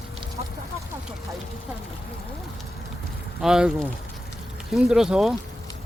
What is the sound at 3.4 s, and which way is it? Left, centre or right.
Speech, centre.